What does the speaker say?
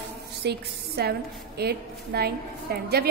6 7 8 9 10। जब